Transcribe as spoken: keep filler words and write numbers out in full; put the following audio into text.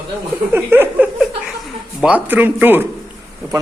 Bathroom tour. இப்போ.